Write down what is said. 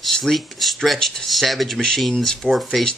Sleek, stretched, savage machines, four-faced